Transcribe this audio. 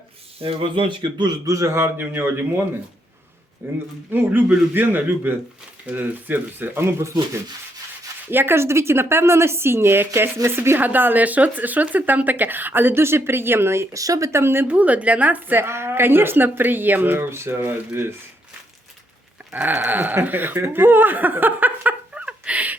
Вазончики дуже-дуже гарні в нього лимони. Він, ну, любить людина, любить цитруси. А ну послухай. Я кажу, дивіться, напевно, насіння якесь. Ми собі гадали, що це там таке. Але дуже приємно. Що би там не було, для нас це, звісно, приємно. Це взагалі, дивись. Бо!